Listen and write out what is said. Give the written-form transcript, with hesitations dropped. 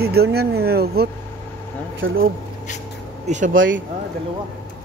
Doon yan, inugot. Ha? Sa loob. Isabay. Ah, dalawa.